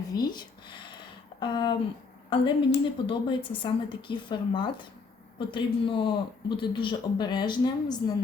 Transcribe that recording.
Вій. Але мені не подобається саме такий формат. Потрібно бути дуже обережним з.